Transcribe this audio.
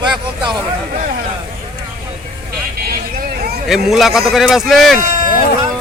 এই মূলা কত করে বেচলেন?